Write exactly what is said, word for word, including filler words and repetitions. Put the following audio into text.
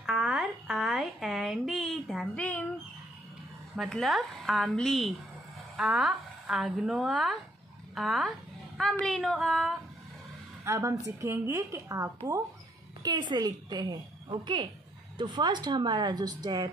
R I N D tamarind मतलब आमली। आ आगनो आ, आ आमलीनो आ। अब हम सीखेंगे कि आ को कैसे लिखते हैं। ओके, तो फर्स्ट हमारा जो स्टेप।